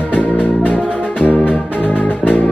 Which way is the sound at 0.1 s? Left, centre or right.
Left.